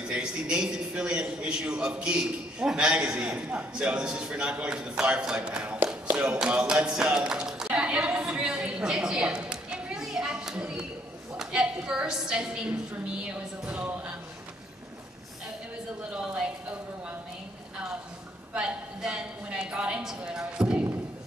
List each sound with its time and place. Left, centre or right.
0.1 s a man's voice: centre
18.5 s a man's voice: centre